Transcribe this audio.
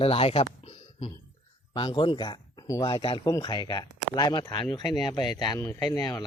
หลายๆ ครับ บางคนกะว่าอาจารย์คมไข่กะไลน์มาถามอยู่ ไคแน่ไปอาจารย์ ไคแน่